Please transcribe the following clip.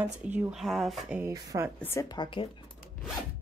You have a front zip pocket.